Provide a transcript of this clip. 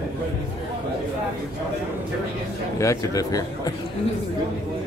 Yeah, I could live here.